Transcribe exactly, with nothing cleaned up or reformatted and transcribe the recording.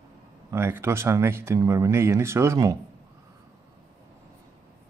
Α, εκτός αν έχει την ημερομηνία γεννήσεώς μου.